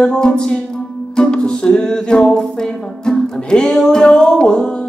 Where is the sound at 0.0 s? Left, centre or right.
Centre.